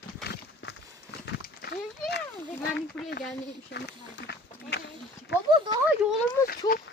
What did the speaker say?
Güvenlik buraya gelmeye üşenmiş. Baba, daha yolumuz çok.